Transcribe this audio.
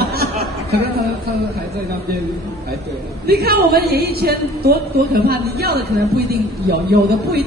可能他还在那边排队。你看我们演艺圈多多可怕，你要的可能不一定有，有的不一。